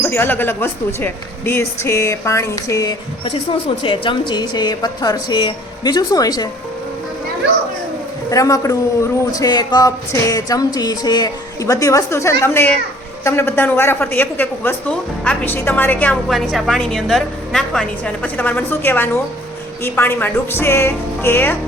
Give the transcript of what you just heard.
બધી અલગ અલગ વસ્તુ છે. ડીશ છે, પાણી છે, પછી શું શું છે? ચમચી છે, પથ્થર છે, બીજું શું હોય છે? રમકડું, રૂ છે, કપ છે, ચમચી છે. એ બધી વસ્તુ છે ને તમને બધાનું વારાફરતી એકુક એકુક વસ્તુ આપીશ. એ તમારે ક્યાં મૂકવાની છે? આ પાણીની અંદર નાખવાની છે. અને પછી તમારે મને શું કહેવાનું? એ પાણીમાં ડૂબશે કે?